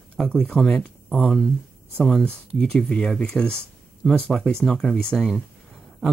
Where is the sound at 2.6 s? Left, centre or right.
Centre.